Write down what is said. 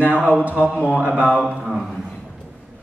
Now I will talk more about